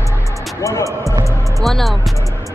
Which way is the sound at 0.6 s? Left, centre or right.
Left.